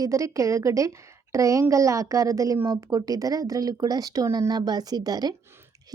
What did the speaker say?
ಕೆಳಗಡೆ ಟ್ರಯಾಂಗಲ್ ಆಕಾರದಲ್ಲಿ ಮಾಪ್ ಕೊಟ್ಟಿದ್ದಾರೆ. ಅದರಲ್ಲೂ ಕೂಡ ಸ್ಟೋನನ್ನು ಬಾರಿಸಿದ್ದಾರೆ.